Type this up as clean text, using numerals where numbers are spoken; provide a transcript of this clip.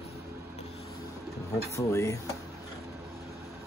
And hopefully.